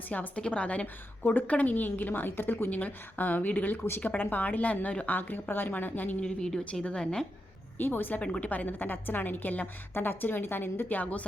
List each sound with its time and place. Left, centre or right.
0.1 s a woman's voice: left
1.2 s a woman's voice: left
2.6 s a woman's voice: left
6.2 s a woman's voice: centre
7.8 s speech: left
8.2 s a woman's voice: left